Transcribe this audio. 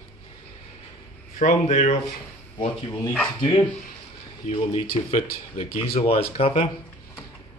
From there off, what you will need to do, you will need to fit the GeyserWise cover.